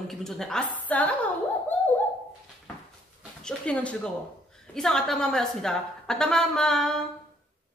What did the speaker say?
기분 좋네. 아싸! 우후! 쇼핑은 즐거워. 이상 아따마마였습니다. 아따마마.